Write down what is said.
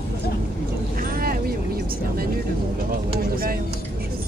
Ah oui, aussi on annule. On verra, ouais. On y va et on.